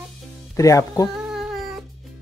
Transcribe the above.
Тряпку.